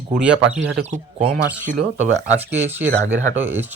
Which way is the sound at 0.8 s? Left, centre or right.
Right.